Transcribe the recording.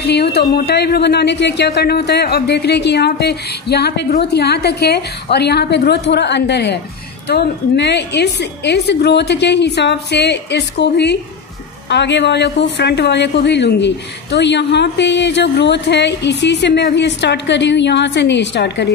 ली हूँ। तो मोटा आईब्रो बनाने के लिए क्या करना होता है, आप देख रहे हैं कि यहाँ पे ग्रोथ यहाँ तक है और यहाँ पे ग्रोथ थोड़ा अंदर है। तो मैं इस ग्रोथ के हिसाब से इसको भी आगे वाले को, फ्रंट वाले को भी लूँगी। तो यहाँ पे ये जो ग्रोथ है इसी से मैं अभी स्टार्ट कर रही हूँ, यहाँ से नहीं स्टार्ट कर रही।